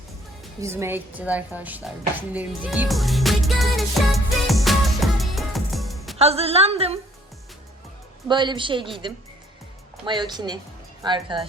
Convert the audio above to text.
Yüzmeye gideceğiz arkadaşlar. Bikinilerimizi giyip. Hazırlandım. Böyle bir şey giydim. Mayokini arkadaşlar.